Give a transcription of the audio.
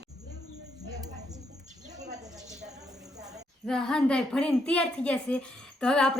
હંધાઈ ભરીને તૈયાર થઈ ગયા છે. તો હવે આપણે.